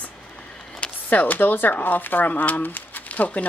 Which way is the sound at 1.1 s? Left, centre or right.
Left.